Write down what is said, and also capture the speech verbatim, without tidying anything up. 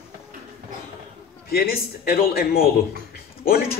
Piyanist Erol Emmioğlu. on üç.